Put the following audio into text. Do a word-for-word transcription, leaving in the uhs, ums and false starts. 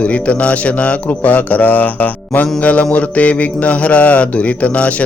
दुरितनाशना कृपा करा. मंगलमूर्ते विघ्नहरा दुरितनाशना.